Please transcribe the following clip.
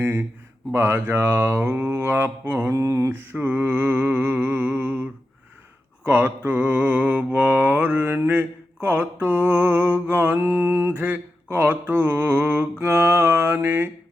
বাজাও আপন সুর। কত বর্ণে কত গন্ধে কত গানে।